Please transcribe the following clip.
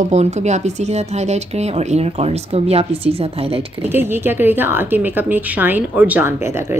Bone को भी आप इसी के साथ हाईलाइट करें और इनर कॉर्नर्स को भी आप इसी के साथ हाईलाइट करें। ठीक है, ये क्या करेगा, आपके मेकअप में एक शाइन और जान पैदा कर।